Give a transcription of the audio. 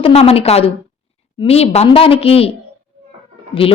కాదు, మీ బంధానికి విలువ.